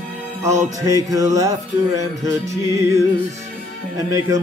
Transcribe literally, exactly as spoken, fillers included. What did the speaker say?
I'll take her laughter and her tears and make a